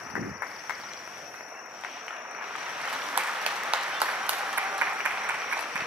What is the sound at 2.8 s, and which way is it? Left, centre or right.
Applause, centre.